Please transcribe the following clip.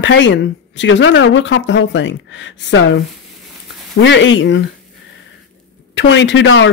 Paying. She goes, no, no, we'll comp the whole thing. So we're eating $22.